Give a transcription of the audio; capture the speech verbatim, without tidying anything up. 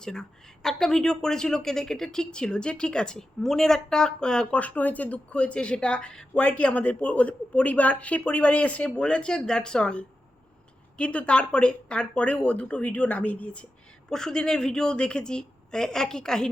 না। একটা ভিডিও করেছিল কেঁদে কেটে, ঠিক ছিল যে ঠিক আছে, মনের একটা কষ্ট হয়েছে, দুঃখ হয়েছে, সেটা ওয়াইটি আমাদের পরিবার, সেই পরিবারে এসে বলেছে, that's all. কিন্তু তারপরে তারপরেও ও দুটো ভিডিও নামিয়ে দিয়েছে। পরশু দিনের ভিডিও দেখেছি, একই কাহিনী।